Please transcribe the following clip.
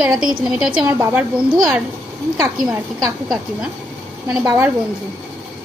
বেড়াতে গেছিলাম। এটা হচ্ছে আমার বাবার বন্ধু আর কাকিমা আর কি, কাকু কাকিমা, মানে বাবার বন্ধু।